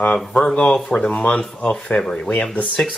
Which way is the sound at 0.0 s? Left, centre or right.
Left.